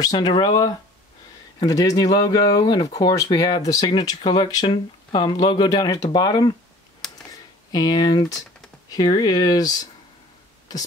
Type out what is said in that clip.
Cinderella and the Disney logo, and of course we have the Signature Collection logo down here at the bottom. And here is the